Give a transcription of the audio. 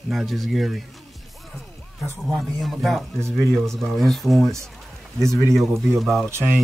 Not just Gary. That's what YBM about. This video is about influence. This video will be about change.